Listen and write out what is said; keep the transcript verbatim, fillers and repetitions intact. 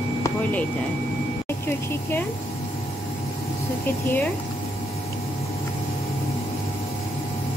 For later. Take your chicken, soak it here.